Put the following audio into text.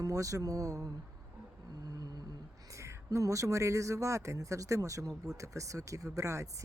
можемо реалізувати, не завжди можемо бути в високій вібрації.